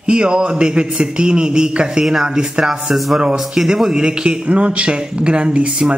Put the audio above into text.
Io ho dei pezzettini di catena di strass Swarovski e devo dire che non c'è grandissima